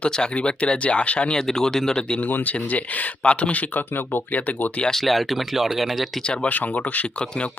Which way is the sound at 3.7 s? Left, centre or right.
Left.